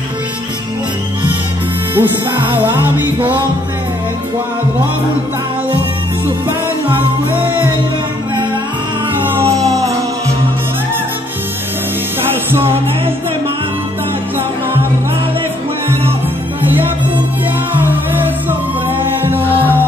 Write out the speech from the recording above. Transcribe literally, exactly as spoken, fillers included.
Usaba bigote en cuadro abultado, su paño al cuello enredado, calzones de manta, chamarra de cuero, traía punteado el sombrero.